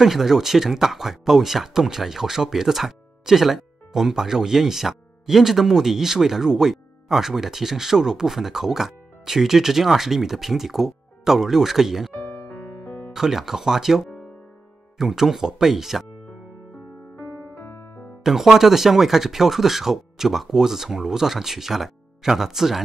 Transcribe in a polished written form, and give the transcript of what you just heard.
剩下的肉切成大块，包一下，冻起来以后烧别的菜。接下来我们把肉腌一下，腌制的目的一是为了入味，二是为了提升瘦肉部分的口感。取一只直径20厘米的平底锅，倒入60克盐和2克花椒，用中火备一下。等花椒的香味开始飘出的时候，就把锅子从炉灶上取下来，让它自然。